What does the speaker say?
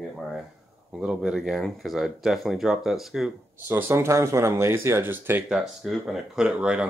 Get my little bit again, because I definitely dropped that scoop. So sometimes when I'm lazy, I just take that scoop and I put it right on